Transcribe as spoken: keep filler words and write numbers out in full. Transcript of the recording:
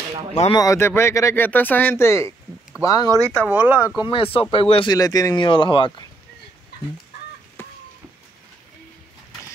Vamos, ¿usted puede creer que toda esa gente van ahorita a volar a comer sopa de hueso y le tienen miedo a las vacas?